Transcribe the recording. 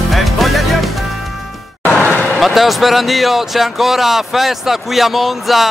Matteo Sperandio, c'è ancora festa qui a Monza.